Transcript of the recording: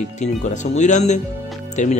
Tiene un corazón muy grande, termina.